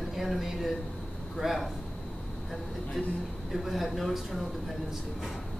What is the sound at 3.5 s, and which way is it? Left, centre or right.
Speech, centre.